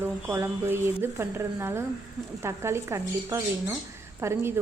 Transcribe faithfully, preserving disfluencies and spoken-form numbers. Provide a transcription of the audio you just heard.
குழம்பு எது பண்ணுறதுனாலும் தக்காளி கண்டிப்பாக வேணும். பாருங்கள், இது.